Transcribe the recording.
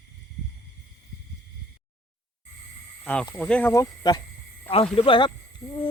อ้าวโอเคครับผมไปเอาเรียบร้อยครับ